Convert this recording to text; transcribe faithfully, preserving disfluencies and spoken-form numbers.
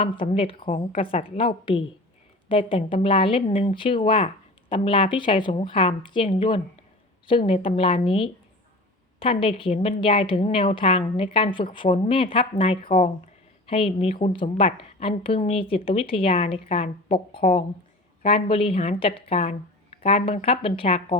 ความสำเร็จของกษัตริย์เล่าปี่ ได้แต่งตำราเล่มหนึ่งชื่อว่า ตำราพิชัยสงครามเจี้ยงย่วน ซึ่งในตำรานี้ ท่านได้เขียนบรรยายถึงแนวทางในการฝึกฝนแม่ทัพนายกอง ให้มีคุณสมบัติอันพึงมีจิตวิทยาในการปกครอง การบริหารจัดการ การบังคับบัญชากอง